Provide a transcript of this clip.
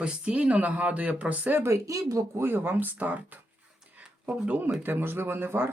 Постійно нагадує про себе і блокує вам старт. Обдумайте, можливо, не варто.